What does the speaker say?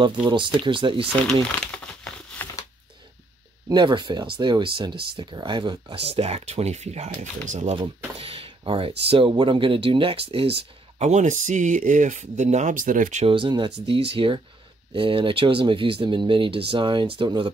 Love the little stickers that you sent me. Never fails. They always send a sticker. I have a stack 20 feet high of those. I love them. All right, so what I'm going to do next is I want to see if the knobs that I've chosen, that's these here, and I chose them. I've used them in many designs. Don't know the